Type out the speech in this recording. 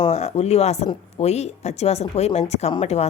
ఉల్లి వాసన పోయి, పచ్చి వాసన పోయి మంచి కమ్మటి వాసన.